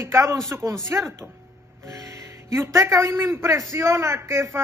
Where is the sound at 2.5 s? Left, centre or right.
Right.